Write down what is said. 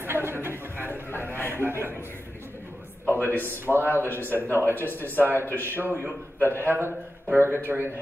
Samo želim pokazati da raj, pakao i čistilište postoje. Our Lady smiled and she said, "No, I just desire to show you that heaven, purgatory, and